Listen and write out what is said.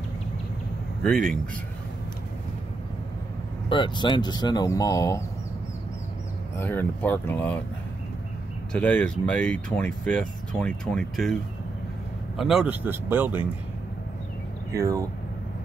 Greetings. We're at San Jacinto Mall, out here in the parking lot. Today is May 25th, 2022. I noticed this building here.